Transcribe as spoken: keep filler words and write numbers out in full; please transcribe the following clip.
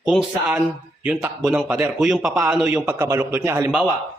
kung saan yung takbo ng pader. Kung yung papaano yung pagkabaluktot niya. Halimbawa,